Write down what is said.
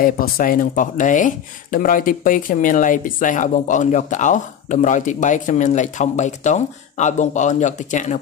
ប៉ុស្តិ៍ C និងប៉ុស្តិ៍ D។ តម្រុយទី2ខ្ញុំមានលេខពិសេសឲ្យបងប្អូនយកទៅអស់។ តម្រុយទី3ខ្ញុំមានលេខធំ3ខ្ទង់ឲ្យបងប្អូនយកទៅចាក់នៅ